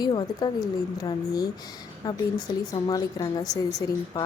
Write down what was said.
ஐயோ அதுக்காக இல்லை இந்திராணி அப்படின்னு சொல்லி சமாளிக்கிறாங்க. சரி சரிங்கப்பா.